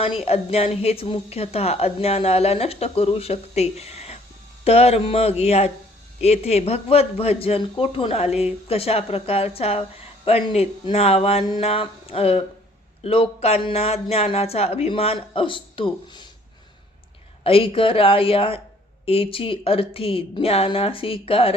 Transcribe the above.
आणि अज्ञान हेच मुख्यतः अज्ञानाला नष्ट करू शकते. तर मग येथे भगवत भजन कोठून आले? कशा प्रकारचा पंडित नावांना लोकांना ज्ञानाचा अभिमान असतो. ऐकराया येची अर्थी ज्ञानासी.